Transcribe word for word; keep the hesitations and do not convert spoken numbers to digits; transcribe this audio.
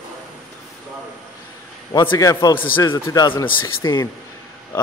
Once again, folks, this is the two thousand sixteen.